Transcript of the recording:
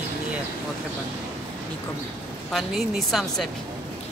Nije potreban nikome, pa ni sam sebi.